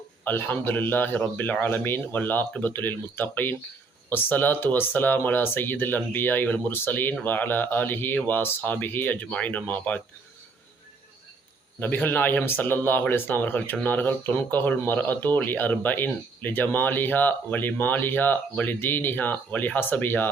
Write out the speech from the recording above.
அல்ஹம்துலில்லாஹி ரப்பில் ஆலமீன் வல் ஆகிபத்து லில் முத்தகீன் வஸ்ஸலாத்து வஸ்ஸலாம் அலா சய்யிதில் அன்பியாய் வல் முர்சலீன் வ அலா ஆலிஹி வ அஸ்ஹாபிஹி அஜ்மஈன். அம்மா பாத். நபிகள் நாயகம் ஸல்லல்லாஹு அலைஹி வஸல்லம் அவர்கள் சொன்னார்கள், துன்கஹுல் மர்அத்து லி அர்பஇன் லி ஜமாலிஹா வலி மாலிஹா வலி தீனிஹா வலி ஹசபிஹா.